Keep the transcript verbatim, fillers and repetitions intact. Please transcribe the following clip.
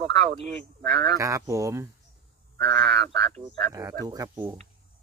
ก็เข้าดีนะ ครับผม อ่า สาธุสาธุ สาธุครับปู่